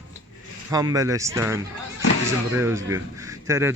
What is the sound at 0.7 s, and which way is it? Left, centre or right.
Speech, centre.